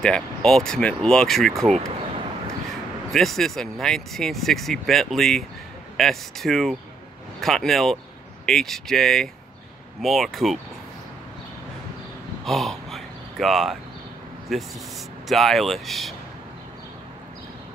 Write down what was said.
That ultimate luxury coupe. This is a 1960 Bentley S2 Continental HJ Motor Coupe. Oh my God, this is stylish.